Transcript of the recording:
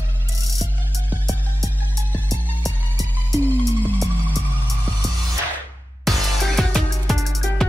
(no speech)